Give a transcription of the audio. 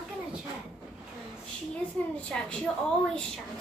I'm gonna check because She is gonna check. She always checks.